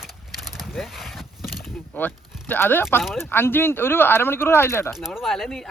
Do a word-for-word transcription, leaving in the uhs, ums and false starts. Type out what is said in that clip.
ഒറ്റ അത് പത്ത് അഞ്ച് മിനിറ്റ്, ഒരു അരമണിക്കൂർ ആയില്ല ചേട്ടാ. നമ്മള് വല നീ.